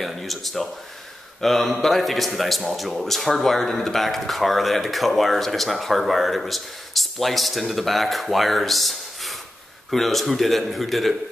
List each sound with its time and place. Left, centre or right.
0.0 s a man's voice: centre